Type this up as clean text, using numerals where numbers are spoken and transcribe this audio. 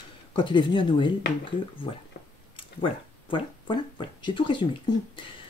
Quand il est venu à Noël, donc voilà. Voilà, voilà, voilà, voilà. J'ai tout résumé.